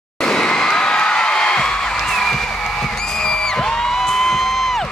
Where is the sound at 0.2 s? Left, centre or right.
Centre.